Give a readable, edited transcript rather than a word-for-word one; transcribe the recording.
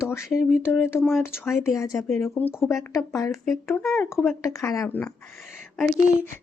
10-এর ভিতরে তোমার 6 দেওয়া যাবে এরকম, খুব একটা পারফেক্টও না আর খুব একটা খারাপ না আর কি।